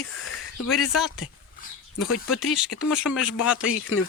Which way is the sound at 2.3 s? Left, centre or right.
Centre.